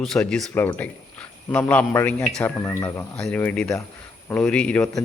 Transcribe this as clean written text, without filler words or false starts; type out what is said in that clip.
Saji's flavour tech. നമ്മൾ അമ്പഴങ്ങ അച്ചാറാണ് ഉണ്ടാക്കുന്നത്. അതിന് വേണ്ടി ഇതാ നമ്മളൊരു 25